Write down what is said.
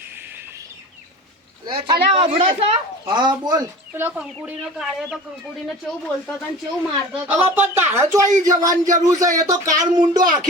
લે. અલ્યા, ઓભળો છો? હા, બોલ. પેલો કંકુડીનો કાર્ય તો કંકુડીને ચેવું બોલતો હતો ને ચેવું મારતો હતો. હવે પણ તારે ચો ઈ જવાની જરૂર છે? એ તો કાર મુંડો આખી.